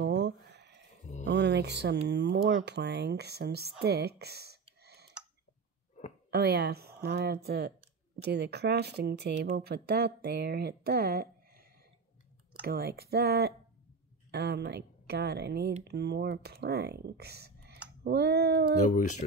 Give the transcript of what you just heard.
I want to make some more planks, some sticks. Oh yeah, now I have to do the crafting table, put that there, hit that. Go like that. Oh my god, I need more planks. Well, No rooster.